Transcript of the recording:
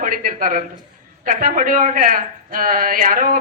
ಹೊಡಿತಿರ್ತಾರಂತ. ಕಸ ಹೊಡೆಯುವಾಗ ಯಾರೋ.